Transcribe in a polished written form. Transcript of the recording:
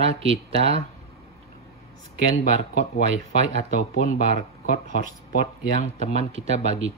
Kita scan barcode WiFi ataupun barcode hotspot yang teman kita bagi.